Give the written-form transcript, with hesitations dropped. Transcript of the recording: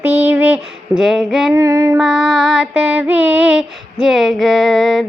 జగన్మాతవే.